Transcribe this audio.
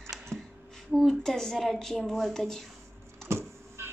Fú, te szerencsém volt, hogy.